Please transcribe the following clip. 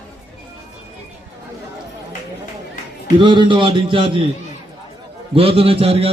22వ ward incharge Govardhanachari గారు.